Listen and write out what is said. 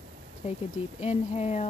Take a deep inhale.